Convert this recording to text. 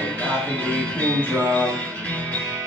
I've been drunk.